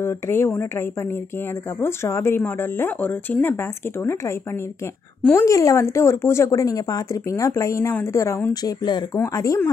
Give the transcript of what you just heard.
Tray ஒன்று try பண்ணியிருக்கேன். அதுக்கப்புறம் ஸ்ட்ராபெரி மாடலில் ஒரு சின்ன பேஸ்கெட் ஒன்று ட்ரை பண்ணியிருக்கேன். மூங்கிலில் வந்துட்டு ஒரு பூஜை கூட நீங்கள் பார்த்துருப்பீங்க, ப்ளைனாக வந்துட்டு ரவுண்ட் ஷேப்பில் இருக்கும். அதே